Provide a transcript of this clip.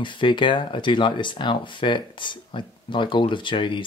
Figure. I do like this outfit. I like all of Jodie's.